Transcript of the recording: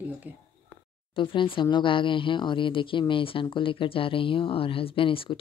Okay. तो friends हम लोग आ गए हैं और ये देखिए मैं ईशान को लेकर जा रही हूँ और हस्बैंड स्कूटी।